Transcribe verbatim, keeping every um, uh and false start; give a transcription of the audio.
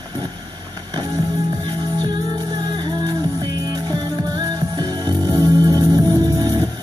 Coba hentikan waktu.